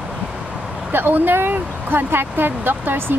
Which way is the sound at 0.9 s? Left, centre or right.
Right.